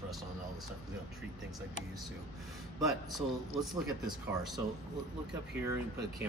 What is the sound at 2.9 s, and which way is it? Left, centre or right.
Speech, centre.